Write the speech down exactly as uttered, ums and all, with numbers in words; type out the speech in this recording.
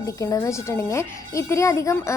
ശ്രദ്ധിക്കേണ്ടതെന്ന് വെച്ചിട്ടുണ്ടെങ്കിൽ ഇത്തിരി അധികം.